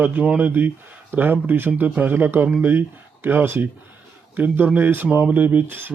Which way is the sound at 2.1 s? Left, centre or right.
Right.